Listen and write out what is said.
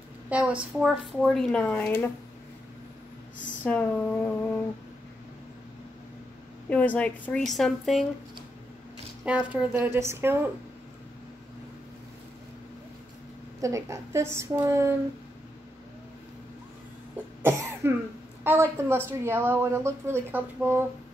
That was $4.49. So it was like 3 something after the discount. Then I got this one. I like the mustard yellow and it looked really comfortable.